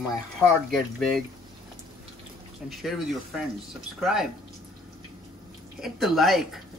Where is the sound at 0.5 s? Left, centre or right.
Centre.